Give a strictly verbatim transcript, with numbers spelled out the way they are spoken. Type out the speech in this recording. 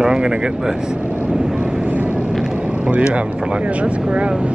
So I'm gonna get this. What are you having for lunch? Yeah, that's gross.